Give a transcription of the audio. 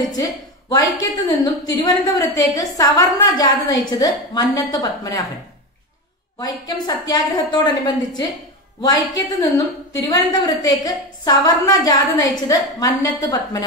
വൈക്കത്ത് നിന്നും തിരുവനന്തപുരത്തേക്ക് സവർണ ജാഥ നയിച്ചത് മന്നത്ത് പത്മനാഭൻ. വൈക്കം സത്യാഗ്രഹത്തോടനുബന്ധിച്ച് വൈക്കത്ത് നിന്നും തിരുവനന്തപുരത്തേക്ക് സവർണ ജാഥ നയിച്ചത് മന്നത്ത് പത്മനാഭൻ.